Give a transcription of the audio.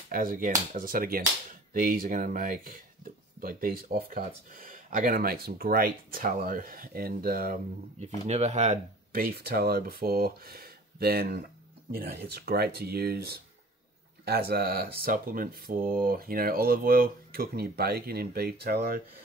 As I said again, these are going to make, like these offcuts are going to make some great tallow. And if you've never had beef tallow before, then, you know, it's great to use as a supplement for, you know, olive oil, cooking your bacon in beef tallow.